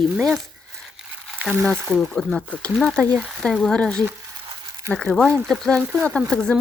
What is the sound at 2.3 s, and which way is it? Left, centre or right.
Speech, centre.